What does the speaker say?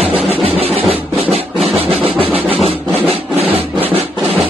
(no speech)